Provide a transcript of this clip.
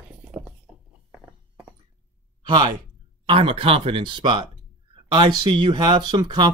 Hi, I'm a confidence spot. I see you have some confidence.